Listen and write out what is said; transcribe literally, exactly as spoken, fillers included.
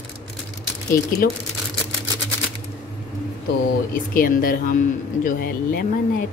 एक किलो। तो इसके अंदर हम जो है लेमन ऐड।